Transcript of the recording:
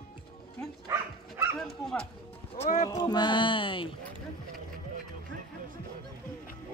May.